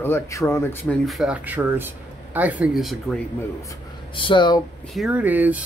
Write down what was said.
Electronics manufacturers, I think is a great move. So here it is.